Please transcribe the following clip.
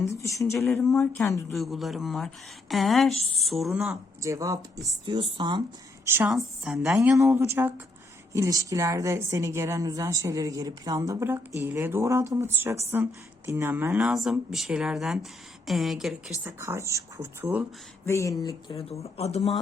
Düşüncelerim var, kendi duygularım var. Eğer soruna cevap istiyorsan şans senden yana olacak. İlişkilerde seni geren, üzen şeyleri geri planda bırak. İyiliğe doğru adım atacaksın. Dinlenmen lazım. Bir şeylerden gerekirse kaç, kurtul ve yeniliklere doğru adım at.